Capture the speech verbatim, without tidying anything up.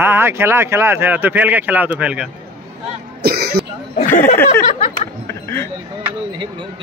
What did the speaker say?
हाँ हाँ खेला खेला खेला तो फैल का खिलाओ तो फैल का।